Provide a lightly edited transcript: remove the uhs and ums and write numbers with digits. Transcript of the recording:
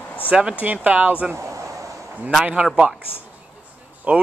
17,900 bucks.